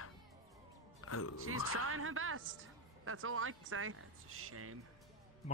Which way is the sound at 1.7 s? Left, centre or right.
Right.